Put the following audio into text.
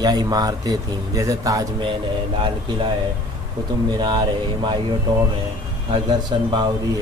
या इमारतें थीं, जैसे ताजमहल है, लाल किला है, कुतुब मीनार है, हुमायूं टॉम है, अगरसन बावरी।